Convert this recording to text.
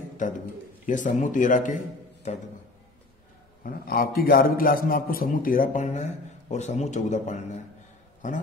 तत्व, यह समूह 13 के तत्व, है ना। आपकी 11वीं क्लास में आपको समूह 13 पढ़ना है और समूह 14 पढ़ना है, है ना।